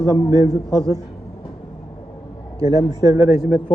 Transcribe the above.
Da mevcut, hazır. Gelen müşterilere hizmet.